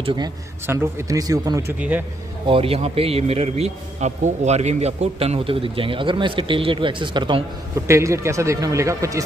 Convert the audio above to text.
चुके हैं, सनरूफ इतनी सी ओपन हो चुकी है और यहाँ पे ये मिरर भी आपको ORVM भी आपको टर्न होते हुए दिख जाएंगे। अगर मैं इसके टेल गेट को एक्सेस करता हूँ तो टेल गेट कैसा देखने को मिलेगा, कुछ इस।